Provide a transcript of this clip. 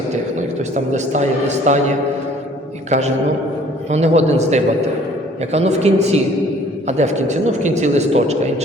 Ну і хтось там листає, листає і каже: Ну не годен здибати. Я кажу: ну в кінці. А де в кінці? Ну в кінці листочка.